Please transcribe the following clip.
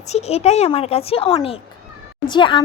এটাই আমার কাছে অনেক। যে।